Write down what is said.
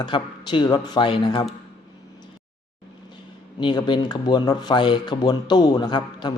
นะครับ ชื่อรถไฟนะครับ นี่ก็เป็นขบวนรถไฟขบวนตู้นะครับท่าน